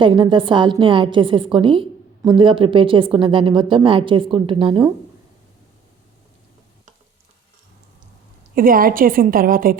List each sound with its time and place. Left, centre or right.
0.0 s a woman's voice: right
8.5 s a woman's voice: right